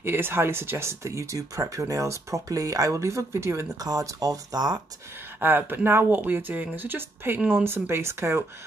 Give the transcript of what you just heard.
It is highly suggested that you do prep your nails properly. I will leave a video in the cards of that. But now what we are doing is we're just painting on some base coat.